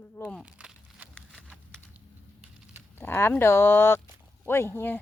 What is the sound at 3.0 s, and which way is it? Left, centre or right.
Speech, centre.